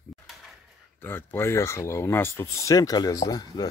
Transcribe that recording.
Так, поехала. У нас тут 7 колец, да? Да,